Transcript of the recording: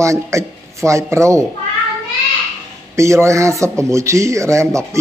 Find X5 Pro 256 GB RAM 12។